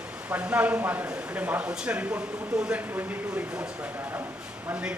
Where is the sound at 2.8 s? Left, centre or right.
Right.